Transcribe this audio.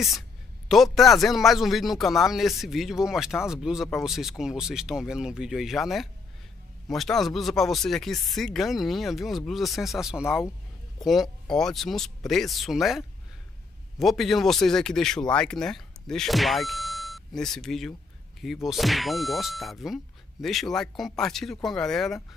Tô trazendo mais um vídeo no canal e nesse vídeo vou mostrar umas blusas para vocês, como vocês estão vendo no vídeo aí já, né? Mostrar umas blusas para vocês aqui, ciganinha, viu? Umas blusas sensacional com ótimos preços, né? Vou pedindo vocês aí que deixem o like, né? Deixa o like nesse vídeo que vocês vão gostar, viu? Deixa o like, compartilhe com a galera.